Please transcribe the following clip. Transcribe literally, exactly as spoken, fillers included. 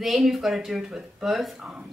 Then we've got to do it with both arms.